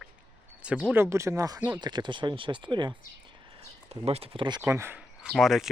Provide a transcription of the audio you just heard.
Цибуля в бур'янах, ну таке, то що інша історія. Так, бачите, потрошку он хмари які.